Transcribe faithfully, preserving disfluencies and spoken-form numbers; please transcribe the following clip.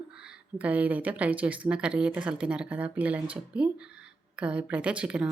ఇంకా ఇదైతే ఫ్రై చేస్తున్న. కర్రీ అయితే అసలు తినరు కదా పిల్లలు అని చెప్పి. ఇంకా ఇప్పుడైతే చికెన్.